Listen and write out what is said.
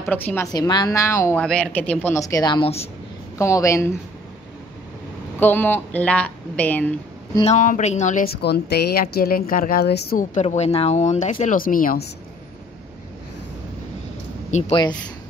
Próxima semana o a ver qué tiempo nos quedamos. ¿Cómo ven? ¿Cómo la ven? No, hombre, y no les conté, aquí el encargado es súper buena onda, es de los míos. Y pues